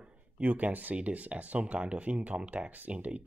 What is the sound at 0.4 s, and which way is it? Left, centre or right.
Speech, right.